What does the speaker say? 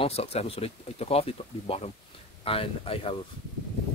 Unsuccessful. So I took off the bottom, and I have